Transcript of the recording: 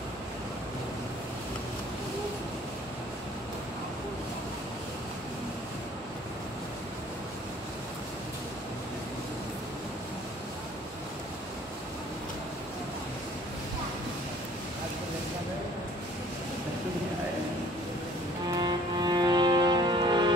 (no speech)